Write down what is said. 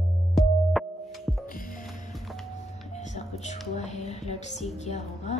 ऐसा कुछ हुआ है, let's see क्या होगा।